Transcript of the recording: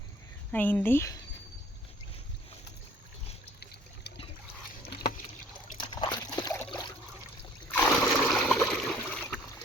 అయింది.